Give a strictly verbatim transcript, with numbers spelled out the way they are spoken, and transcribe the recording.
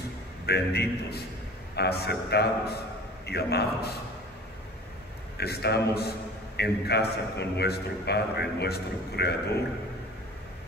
Benditos, aceptados y amados. Estamos en casa con nuestro Padre, nuestro Creador.